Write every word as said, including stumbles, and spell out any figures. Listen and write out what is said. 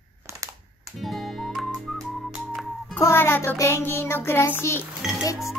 コアラとペンギンの暮らし。